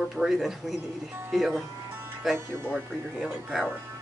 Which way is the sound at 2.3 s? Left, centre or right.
Right.